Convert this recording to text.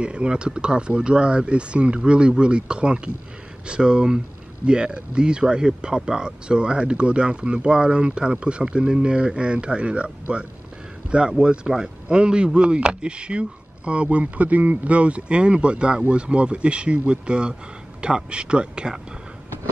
When I took the car for a drive, it seemed really, really clunky. So yeah, these right here pop out. So I had to go down from the bottom, kind of put something in there and tighten it up. But that was my only really issue when putting those in, but that was more of an issue with the top strut cap.